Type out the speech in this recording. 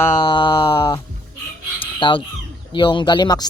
Tawag yung Galimax.